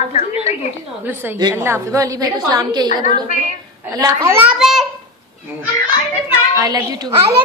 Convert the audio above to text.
सही, अल्लाह हाफिज़। अली भाई को सलाम कहिएगा, बोलो अल्लाह हाफिज़। I love you too.